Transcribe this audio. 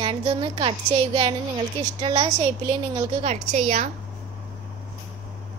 ഞാനിതൊന്ന് കട്ട് ചെയ്യുകയാണ്. നിങ്ങൾക്ക് ഇഷ്ടമുള്ള ഷേപ്പിൽ നിങ്ങൾക്ക് കട്ട് ചെയ്യാം.